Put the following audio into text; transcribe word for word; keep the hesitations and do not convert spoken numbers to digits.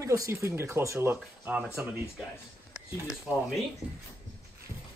Go see if we can get a closer look um, at some of these guys. So you can just follow me.